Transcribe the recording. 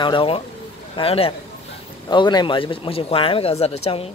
Đó. Nó đẹp. Ô, cái này mở chìa khóa với cả giật ở trong.